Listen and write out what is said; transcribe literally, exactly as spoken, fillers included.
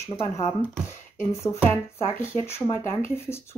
Schnuppern haben. Insofern sage ich jetzt schon mal Danke fürs Zuschauen.